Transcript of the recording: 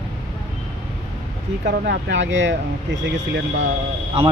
কি কারণে আপনি আগে কেসে গেছিলেন বা? আমার।